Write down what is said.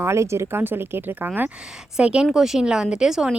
Knowledge இருக்கான்னு சொல்லி கேட்டிருக்காங்க. செகண்ட் கொஷினில் வந்துட்டு ஸோ